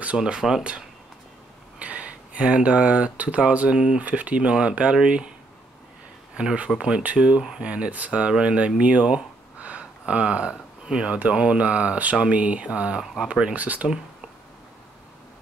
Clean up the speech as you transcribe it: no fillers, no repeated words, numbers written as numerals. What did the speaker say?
So on the front, and 2050 milliamp battery, Android 4.2, and it's running the MIUI, you know, their own Xiaomi operating system.